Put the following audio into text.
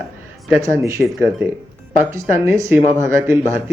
त्याचा निषेध करते. पाकिस्तानने सीमा भागातील भारतीय